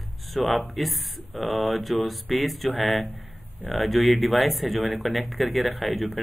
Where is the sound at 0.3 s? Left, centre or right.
Centre.